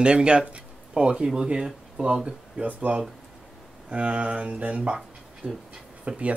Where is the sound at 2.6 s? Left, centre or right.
Right.